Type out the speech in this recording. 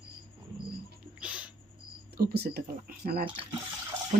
உப்பு சேர்த்துக்கலாம். நல்லாயிருக்கு.